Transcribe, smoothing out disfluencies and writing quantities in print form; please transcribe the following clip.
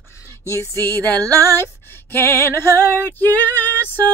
You see that life can hurt you so.